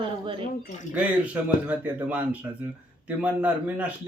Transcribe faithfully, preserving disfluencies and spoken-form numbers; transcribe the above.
बरोबर आहे. गैरसमज होते तर माणसाचं. ते म्हणणार मी नसले.